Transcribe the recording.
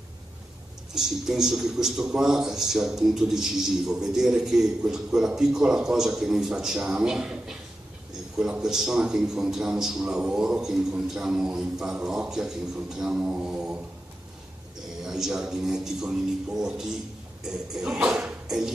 Sì, penso che questo qua sia il punto decisivo, vedere che quella piccola cosa che noi facciamo, quella persona che incontriamo sul lavoro, che incontriamo in parrocchia, che incontriamo ai giardinetti con i nipoti, è lì.